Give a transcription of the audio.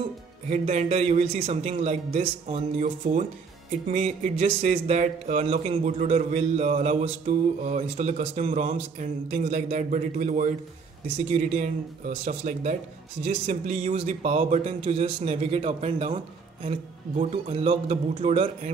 Hit the enter, you will see something like this on your phone. It just says that unlocking bootloader will allow us to install the custom ROMs and things like that, but it will void the security and stuff like that. So just simply use the power button to just navigate up and down and go to unlock the bootloader and